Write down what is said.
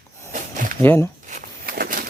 Ayan, oh.